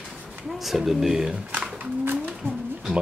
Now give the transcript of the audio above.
Ça donnait.